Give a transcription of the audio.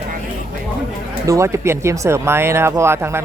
ดูว่าจะเปลี่ยนเกมเสิร์ฟไหมนะครับ เพราะว่าทางด้าน